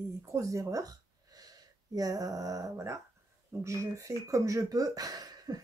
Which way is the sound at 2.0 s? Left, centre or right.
Right.